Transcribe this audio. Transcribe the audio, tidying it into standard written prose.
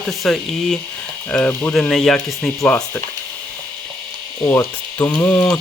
І буде неякісний пластик. От, тому.